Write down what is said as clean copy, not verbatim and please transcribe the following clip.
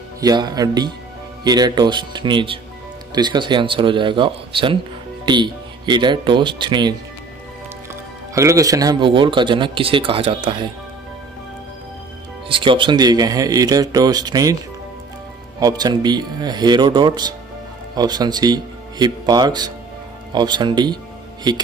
या D Eratosthenes. तो इसका सही आंसर हो जाएगा ऑप्शन डी इरेटोस्थनीज। अगला क्वेश्चन है, भूगोल का जनक किसे कहा जाता है? इसके ऑप्शन दिए गए हैं Eratosthenes, option B Herodotus, option C Hipparchus, option D.